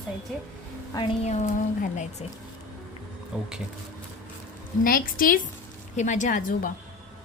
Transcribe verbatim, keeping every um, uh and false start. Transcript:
असायचे आणि अं, घालायचे. Okay. Next is हे माझे आजोबा.